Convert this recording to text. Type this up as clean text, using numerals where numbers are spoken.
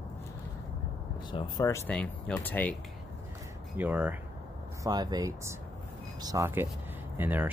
So first thing, you'll take your 5/8 socket, and there are